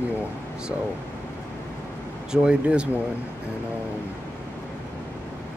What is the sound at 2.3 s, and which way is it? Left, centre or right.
Speech, centre.